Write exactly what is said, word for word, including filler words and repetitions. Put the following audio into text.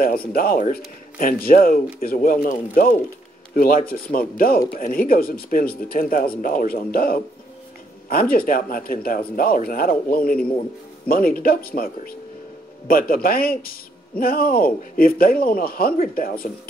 thousand dollars, and Joe is a well-known dolt who likes to smoke dope, and he goes and spends the ten thousand dollars on dope, I'm just out my ten thousand dollars, and I don't loan any more money to dope smokers. But the banks, no. If they loan a hundred thousand dollars,